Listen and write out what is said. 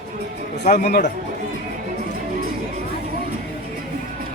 Prasad ಮುಂದೋಡ.